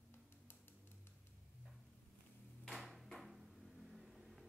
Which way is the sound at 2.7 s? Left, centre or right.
Centre.